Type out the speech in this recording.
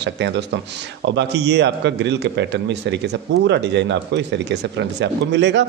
सकते हैं दोस्तों। और बाकी ये आपका ग्रिल के पैटर्न में इस तरीके से पूरा डिजाइन आपको इस तरीके से फ्रंट से आपको मिलेगा।